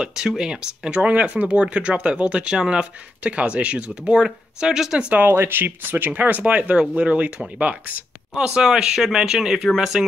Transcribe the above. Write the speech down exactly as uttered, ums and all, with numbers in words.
Like two amps, and drawing that from the board could drop that voltage down enough to cause issues with the board, so just install a cheap switching power supply. They're literally twenty bucks. Also, I should mention, if you're messing